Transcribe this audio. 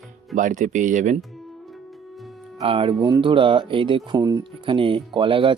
বাড়িতে পেয়ে যাবেন। আর বন্ধুরা, এই দেখুন এখানে কলা গাছ।